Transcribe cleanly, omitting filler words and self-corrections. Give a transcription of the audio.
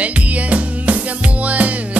El día en que muera.